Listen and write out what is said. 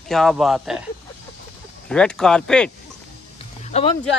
क्या बात है, रेड कारपेट। अब हम जा।